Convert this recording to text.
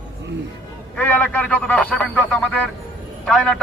এই এলাকার যত ব্যবসায়ীবৃন্দ আছে আমাদের চায়না।